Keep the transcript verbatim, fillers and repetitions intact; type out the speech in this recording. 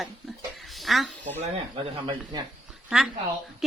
อ่ะ ครบแล้วเนี่ย เราจะทำอะไรอีกเนี่ย ฮะ กิ